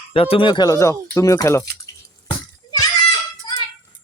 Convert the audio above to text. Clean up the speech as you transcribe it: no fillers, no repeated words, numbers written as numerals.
যাও, তুমিও খেলো, যাও তুমিও খেলো।